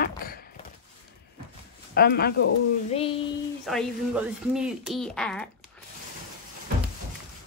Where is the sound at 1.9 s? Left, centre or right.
Left.